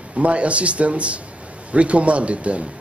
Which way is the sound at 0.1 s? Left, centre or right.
Right.